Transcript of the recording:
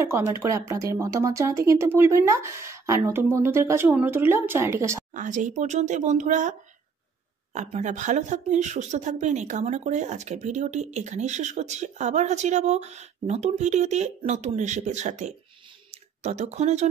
Comment করে আপনাদের মতামত জানাতে কিন্তু ভুলবেন না। আর নতুন বন্ধুদের কাছে অনুরোধ রইলাম চ্যানেলটিকে। আজ এই পর্যন্তই বন্ধুরা, আপনারা ভালো থাকবেন, সুস্থ থাকবেন এই কামনা করে আজকের ভিডিওটি এখানেই শেষ করছি। আবার হাজির হব নতুন ভিডিওতে নতুন রেসিপির সাথে। ততক্ষণের জন্য।